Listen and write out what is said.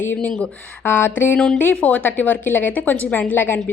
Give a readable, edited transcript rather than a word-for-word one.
Evening 3 నుండి 4:30 వరకు ఇలాగైతే కొంచెం ఎండలాగా అనిపిస్తుంది.